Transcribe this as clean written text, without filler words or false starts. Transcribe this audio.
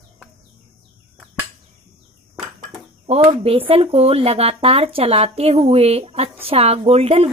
और बेसन को लगातार चलाते हुए अच्छा गोल्डन।